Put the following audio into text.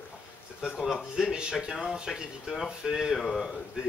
C'est très standardisé, mais chaque éditeur fait des